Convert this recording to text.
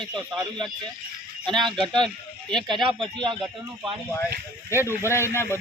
તો સારું વાત છે. અને આ ગટર એ કર્યા પછી આ ગટરનું પાણી ઠેઠ ઉભરાઈને.